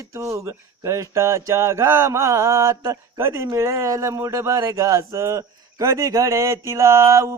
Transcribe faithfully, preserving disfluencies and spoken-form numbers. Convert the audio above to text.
तू कष्टाच्या घामात, कधी मिळेल मुठभर घास, कधी घडे तिला.